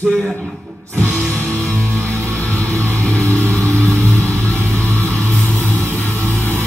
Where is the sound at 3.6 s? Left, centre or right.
Left.